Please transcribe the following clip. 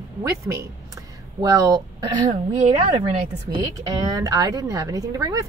With me. Well, we ate out every night this week and I didn't have anything to bring with